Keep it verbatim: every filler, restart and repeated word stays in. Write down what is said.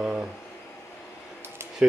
Все.